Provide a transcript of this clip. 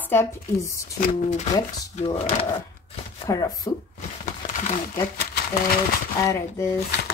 Step is to get your Karafuu. I'm gonna get this, add this.